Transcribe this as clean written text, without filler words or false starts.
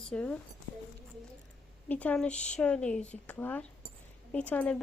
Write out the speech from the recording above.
Yüzüğü. Bir tane şöyle yüzük var. Bir tane.